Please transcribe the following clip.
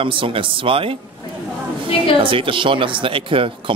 Samsung S2. Da seht ihr schon, das ist eine Ecke.